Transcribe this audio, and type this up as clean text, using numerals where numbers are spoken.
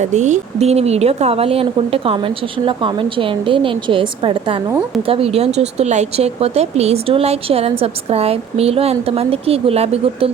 దీని వీడియో కావాలి అనుకుంటే కామెంట్ సెక్షన్లో కామెంట్ చేయండి, నేను చేసి పెడతాను. ఇంకా వీడియోని చూస్తూ లైక్ చేయకపోతే please do like, share and subscribe. మీలో ఎంతమందికి గులాబీ గుర్తులు